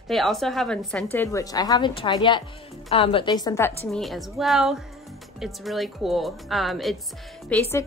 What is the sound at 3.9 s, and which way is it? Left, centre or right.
A woman's voice, centre.